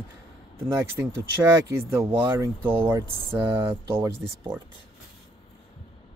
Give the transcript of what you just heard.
The next thing to check is the wiring towards this port.